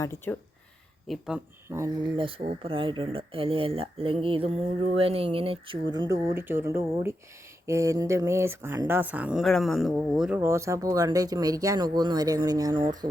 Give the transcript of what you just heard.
അടിച്ചു. ഇപ്പം നല്ല സൂപ്പറായിട്ടുണ്ട് ഇലയെല്ലാം. അല്ലെങ്കിൽ ഇത് മുഴുവൻ ഇങ്ങനെ ചുരുണ്ട് കൂടി ചുരുണ്ട് കൂടി എന്റെ മേ കണ്ടാൽ സങ്കടം വന്നു പോകും. ഒരു റോസാപ്പൂ കണ്ടേച്ച് മരിക്കാൻ ഒക്കുമെന്ന് വരെ ഞാൻ ഓർത്തു.